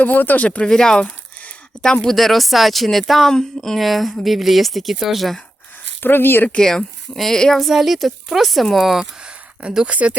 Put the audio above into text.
Було теж провіряв, там буде роса чи не там. В Біблії є такі теж провірки. Я взагалі тут просимо Дух Святий.